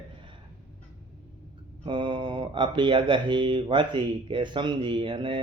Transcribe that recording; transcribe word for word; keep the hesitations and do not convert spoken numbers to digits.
આપણી આગાહી વાંચી કે સમજી અને.